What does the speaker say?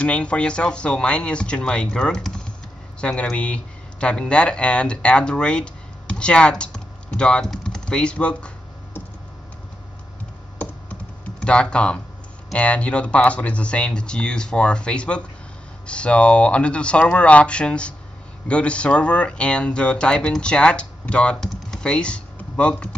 Name for yourself. So mine is Chinmay Garg. So I'm gonna be typing that and @chat.facebook.com, and you know the password is the same that you use for Facebook. So under the server options, go to server and type in chat.facebook.